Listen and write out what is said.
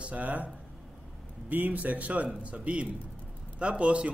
Sa beam section, sa beam. Tapos, yung